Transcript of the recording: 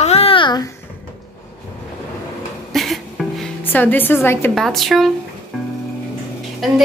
So this is like the bathroom. And